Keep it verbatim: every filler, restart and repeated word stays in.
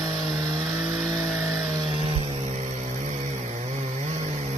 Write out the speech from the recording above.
(no speech)